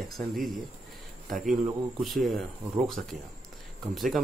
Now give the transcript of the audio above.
Action लीजिए ताकि इन लोगों को कुछ रोक सकें आप कम से कम।